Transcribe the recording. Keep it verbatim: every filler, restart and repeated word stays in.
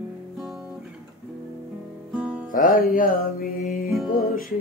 তাই আমি বসে।